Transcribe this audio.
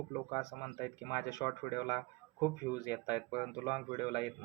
खूप लोक असं म्हणतायत की माझ्या शॉर्ट व्हिडिओला खूप व्ह्यूज येत आहेत, परंतु लाँग व्हिडिओला येत.